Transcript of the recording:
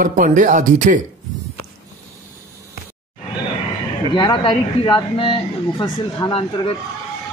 पांडे आदि थे। 11 तारीख की रात में मुफस्सिल थाना अंतर्गत